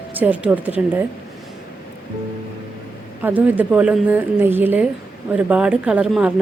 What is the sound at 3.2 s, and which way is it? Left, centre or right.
A woman's voice, centre.